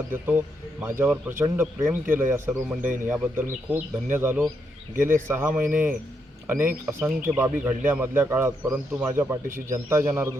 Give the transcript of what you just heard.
देतो. माझ्यावर प्रचंड प्रेम केलं या सर्व मंडळींनी, याबद्दल मी खूप धन्य झालो. गेले 6 महिने अनेक असंख्य बाबी घडल्या मधल्या काळात, परंतु माझ्या पाठीशी जनता जनार्दन.